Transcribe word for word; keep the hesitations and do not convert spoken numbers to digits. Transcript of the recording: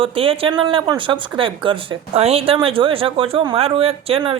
તો તે ચેનલને પણ સબસ્ક્રાઈબ કરશે. અહીં તમે જોઈ શકો છો, મારું એક ચેનલ.